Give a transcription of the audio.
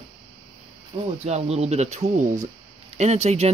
Oh, it's got a little bit of tools. And it's a Gen